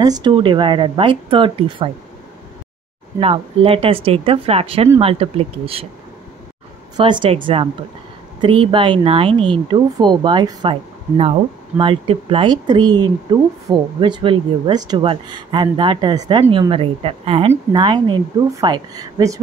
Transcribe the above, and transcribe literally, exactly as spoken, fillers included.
Is two divided by thirty-five. Now let us take the fraction multiplication. First example, three by nine into four by five. Now multiply three into four, which will give us twelve, and that is the numerator, and nine into five, which